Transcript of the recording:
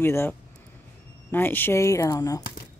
Though. Nightshade, I don't know.